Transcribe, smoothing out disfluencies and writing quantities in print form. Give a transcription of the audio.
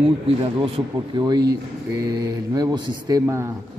Muy cuidadoso porque hoy el nuevo sistema.